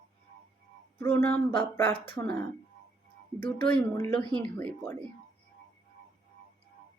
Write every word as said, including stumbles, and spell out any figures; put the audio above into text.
প্রণাম বা প্রার্থনা দুটোই মূল্যহীন হয়ে পড়ে।